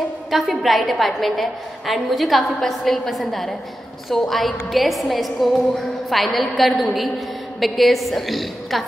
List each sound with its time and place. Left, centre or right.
0.3 s a woman's voice: centre